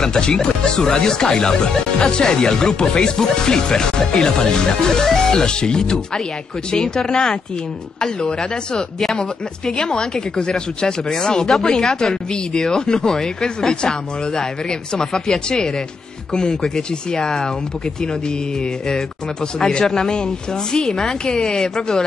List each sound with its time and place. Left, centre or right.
0.0 s speech: centre
19.6 s speech: centre